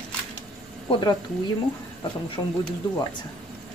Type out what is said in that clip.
Подратуємо, потому что он будет вздуваться.